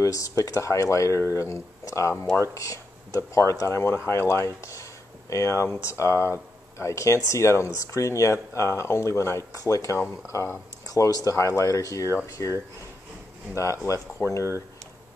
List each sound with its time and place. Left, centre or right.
0.0 s speech: left
10.3 s speech: left
10.9 s speech: left
13.6 s speech: left